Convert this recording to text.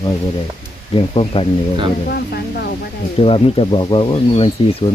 เว้าบ่ได้เรื่องความฝันนี่เว้าบ่ได้ ความฝันเบาบ่ได้ แต่ว่ามีแต่บอกว่าโอ้ยมัน40